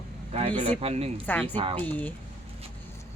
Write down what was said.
กลายไปแล้วพันธุ์หนึ่ง 30 ปี